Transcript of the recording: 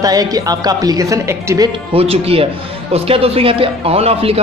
बताया कि आपका एप्लीकेशन एक्टिवेट हो चुकी है। उसके बाद दोस्तों यहाँ पे ऑन ऑफ लिखा।